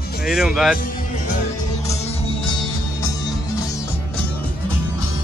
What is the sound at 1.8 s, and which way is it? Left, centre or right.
Music, centre.